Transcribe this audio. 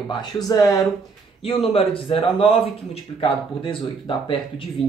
Baixo 0. E o número de 0 a 9, que multiplicado por 18 dá perto de